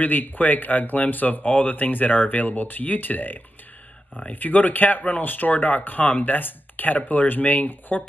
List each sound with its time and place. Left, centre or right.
0.0 s speech: left